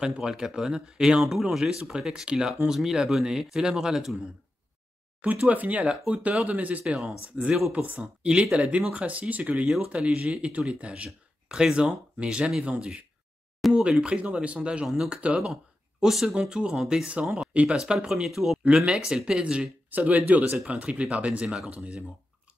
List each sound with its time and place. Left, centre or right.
0.0 s speech: centre
5.2 s speech: right
6.8 s speech: centre
13.6 s a sound: centre
14.0 s speech: centre
16.3 s speech: centre
19.9 s speech: right